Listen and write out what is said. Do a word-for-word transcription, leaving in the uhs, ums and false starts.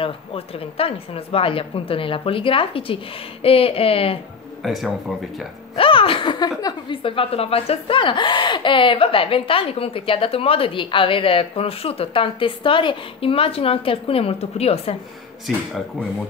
Oltre vent'anni, se non sbaglio, appunto nella Poligrafici e... Eh... Eh, siamo un po' invecchiati. Ah, ho visto, hai fatto una faccia strana. Eh, vabbè, vent'anni comunque ti ha dato modo di aver conosciuto tante storie, immagino anche alcune molto curiose. Sì, alcune molto